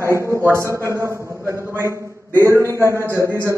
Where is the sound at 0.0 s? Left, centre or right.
Right.